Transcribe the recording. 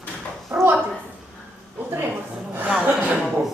Проти? Утримався. Я утрималась.